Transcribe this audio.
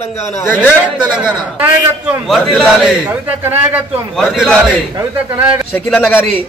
జై జై తెలంగాణ. నాయకత్వం వర్ధిల్లాలి. కవితక్క నాయకత్వం వర్ధిల్లాలి. కవితక్క నాయకత్వం. షకీలన్న గారి.